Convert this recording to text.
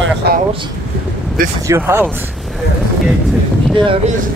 My house. This is your house. Here is.